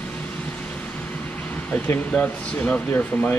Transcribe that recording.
I think that's enough there for my